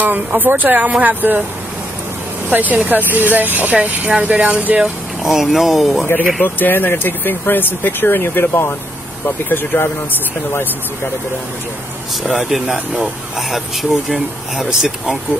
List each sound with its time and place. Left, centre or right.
0.0 s speech: right
2.5 s speech: right
4.8 s speech: centre
6.4 s speech: left
12.2 s speech: centre
14.0 s speech: centre